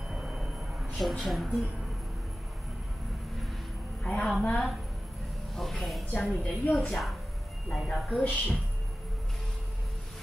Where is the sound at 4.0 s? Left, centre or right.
Centre.